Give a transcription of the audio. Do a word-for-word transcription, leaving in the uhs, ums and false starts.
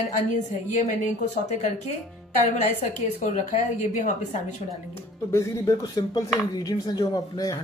Onions है, ये मैंने इनको सौते करके कैरामलाइज करके इसको रखा है, ये भी हम अपने सैंडविच में डालेंगे। तो बेसिकली बिल्कुल सिंपल से इंग्रेडिएंट्स हैं जो हम अपने।